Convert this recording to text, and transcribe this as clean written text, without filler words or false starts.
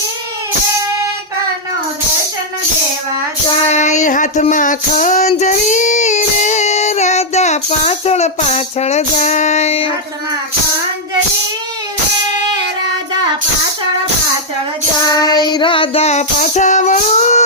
રે કાનો દર્શન દેવા જાય. હાથમાં ખંજરી રે, રાધા પાછળ પાછળ જાય. હાથમાં ખંજરી રે, રાધા પાછળ પાછળ જાય. જાય. રાધા પાછા વળો.